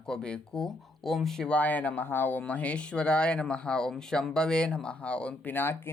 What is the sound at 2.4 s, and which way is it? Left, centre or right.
Speech, centre.